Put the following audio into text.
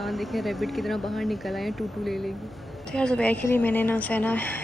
देखिए रैबिट की तरह बाहर निकल आए हैं, टूटू ले लेगी। तो यार ज़ुबैर के लिए मैंने ना।